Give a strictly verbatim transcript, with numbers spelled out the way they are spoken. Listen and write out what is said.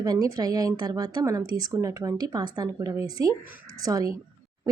ఇవన్నీ ఫ్రై అయిన తర్వాత మనం తీసుకున్నటువంటి పాస్తాను కూడా వేసి, సారీ.